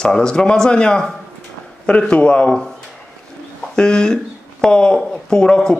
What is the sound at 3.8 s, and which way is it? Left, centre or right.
Speech, centre.